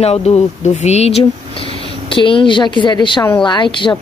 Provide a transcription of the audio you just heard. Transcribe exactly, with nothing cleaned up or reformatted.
Final do, do vídeo. Quem já quiser deixar um like, já